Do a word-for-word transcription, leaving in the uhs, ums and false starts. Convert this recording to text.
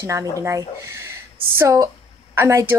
Toonami tonight. So I might do